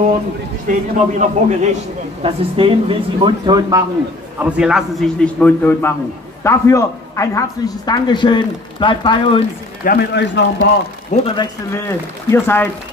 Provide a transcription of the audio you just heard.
Stehen immer wieder vor Gericht. Das System will sie mundtot machen, aber sie lassen sich nicht mundtot machen. Dafür ein herzliches Dankeschön. Bleibt bei uns. Wer mit euch noch ein paar Worte wechseln will, ihr seid.